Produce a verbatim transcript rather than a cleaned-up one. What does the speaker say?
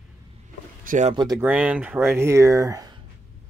See, I put the grand right here.